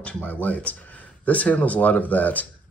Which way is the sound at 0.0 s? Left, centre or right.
Left.